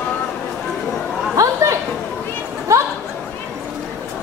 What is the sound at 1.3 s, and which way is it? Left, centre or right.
Chatter, right.